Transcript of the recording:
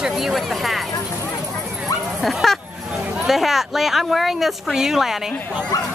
Interview with the hat. The hat. I'm wearing this for you, Lanny.